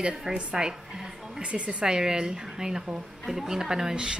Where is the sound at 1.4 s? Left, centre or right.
Right.